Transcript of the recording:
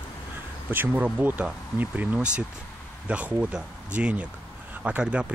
Почему работа не приносит дохода, денег, а когда